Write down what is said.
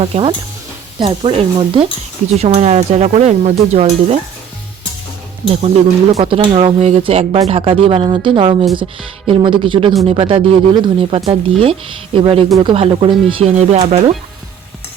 কেমন। তারপর এর মধ্যে কিছু সময় নাড়াচাড়া করে এর মধ্যে জল দেবে। দেখুন বেগুনগুলো কতটা নরম হয়ে গেছে, একবার ঢাকা দিয়ে বানানোতে নরম হয়ে গেছে। এর মধ্যে কিছুটা ধনেপাতা দিয়ে দিল। ধনেপাতা দিয়ে এবার এগুলোকে ভালো করে মিশিয়ে নেবে আবারও।